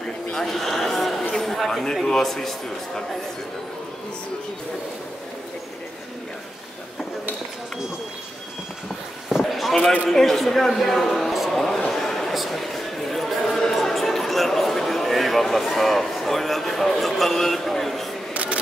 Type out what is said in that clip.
Anne duası istiyoruz tabii sizden. Kolay durmuyorsun. Eyvallah, sağ ol. Sağ ol. Yapanları biliyoruz.